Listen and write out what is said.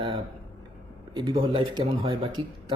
এই বিবাহ লাইফ কেমন হয় বা কী।